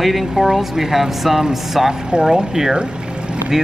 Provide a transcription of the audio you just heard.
Plating corals, we have some soft coral here.